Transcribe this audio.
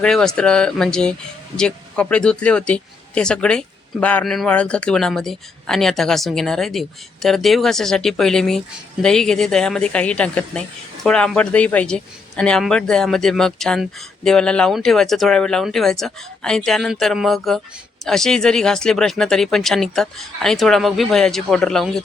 सगळे वस्त्र म्हणजे जे कपडे धुतले होते ते सगळे बाहेर नेऊन वाळत घातले उन्हामध्ये आणि आता घासून घेणार आहे देव. तर देव घासायसाठी पहिले मी दही घेते. दह्यामध्ये काही टाकत नाही, थोडं आंबट दही पाहिजे आणि आंबट दह्यामध्ये मग छान देवाला लावून ठेवायचं, थोडा वेळ लावून ठेवायचं आणि त्यानंतर मग असेही जरी घासले ब्रशनं तरी पण छान निघतात आणि थोडा मग मी भयाची पावडर लावून घेतो.